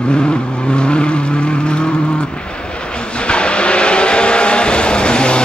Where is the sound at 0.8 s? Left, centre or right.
Left.